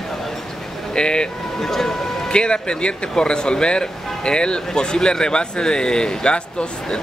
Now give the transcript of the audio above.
Queda pendiente por resolver el posible rebase de gastos.